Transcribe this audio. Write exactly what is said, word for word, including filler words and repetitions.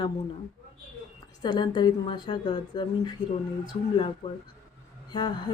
नमुना. स्थलांतरित मशागत, जमीन फिरवणे, झूम लागवड ह्या.